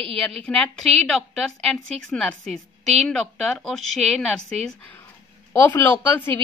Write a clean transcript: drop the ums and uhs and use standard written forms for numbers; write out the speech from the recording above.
Year लिखना है। 3 doctors and 6 nurses, 3 doctor और 6 nurses of local civil.